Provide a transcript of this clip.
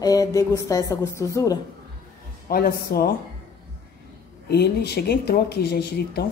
Degustar essa gostosura. Olha só. Ele chega, entrou aqui, gente, de tão